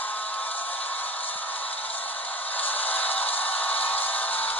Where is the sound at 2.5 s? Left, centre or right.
Left.